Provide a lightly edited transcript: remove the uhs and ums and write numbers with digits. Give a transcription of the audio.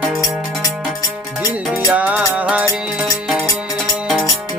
Dil Bihari.